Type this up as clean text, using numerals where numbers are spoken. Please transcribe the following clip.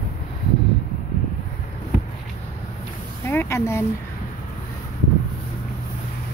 There, and then